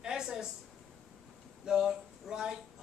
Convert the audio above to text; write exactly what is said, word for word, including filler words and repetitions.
Access the right.